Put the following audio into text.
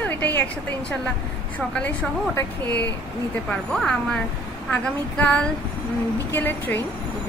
ওইটাই একসাথে ইনশাল্লাহ সকালে সহ ওটা খেয়ে নিতে পারবো। আমার আগামীকাল বিকেলে ট্রেন, তো।